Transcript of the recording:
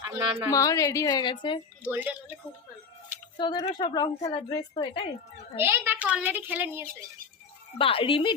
না না, মাও রেডি হয়ে গেছে। গোল্ডেন হলে খুব ভালো। তোদেরও সব রং খেলার ড্রেস তো এটাই। এই দেখ, অলরেডি খেলে নিয়েছে। বা রিমি।